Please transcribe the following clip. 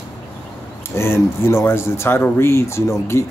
And, you know, as the title reads, you know, get